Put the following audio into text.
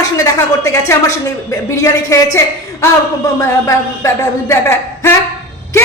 সঙ্গে দেখা করতে গেছে, আমার সঙ্গে বিরিয়ানি খেয়েছে, হ্যাঁ। কে?